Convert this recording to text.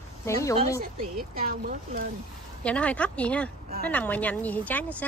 Này ví dụ như sẽ tỉa cao bớt lên. Giờ nó hơi thấp gì ha. Nó nằm ngoài nhành gì thì trái nó sẽ.